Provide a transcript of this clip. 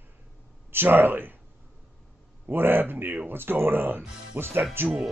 Charlie, what happened to you? What's going on? What's that jewel?